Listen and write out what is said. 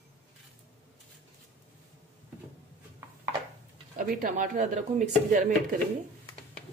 अभी टमाटर अदरक को मिक्सी जार में ऐड करेंगे।